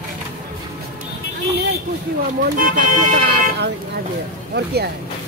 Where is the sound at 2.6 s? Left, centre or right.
Right.